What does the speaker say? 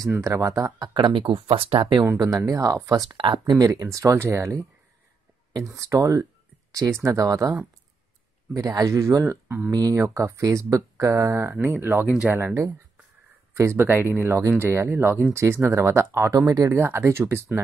చేసిన తర్వాత అక్కడ మీకు ఫస్ట్ యాపే ఉంటుందండి. ఆ ఫస్ట్ యాప్ని మీరు ఇన్స్టాల్ చేయాలి. ఇన్స్టాల్ చేసిన తర్వాత మీరు యాజ్ యూజువల్ మీ యొక్క ఫేస్బుక్ని లాగిన్ చేయాలండి. ఫేస్బుక్ ఐడిని లాగిన్ చేయాలి. లాగిన్ చేసిన తర్వాత ఆటోమేటెడ్గా అదే చూపిస్తుంది.